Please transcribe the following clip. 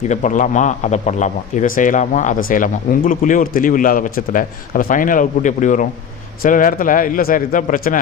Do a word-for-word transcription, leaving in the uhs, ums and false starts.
இதை பண்ணலாமா, அதை பண்ணலாமா, இதை செய்யலாமா, அதை செய்யலாமா, உங்களுக்குள்ளேயே ஒரு தெளிவு இல்லாத பட்சத்தில் அது ஃபைனல் அவுட்புட் எப்படி வரும்? சில நேரத்தில் இல்லை சார் இதுதான் பிரச்சனை.